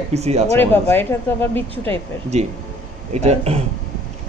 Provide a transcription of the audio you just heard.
পিসই আছে। ওরে বাবা, এটা তো আবার বিচ্ছু টাইপের। জি, এটা।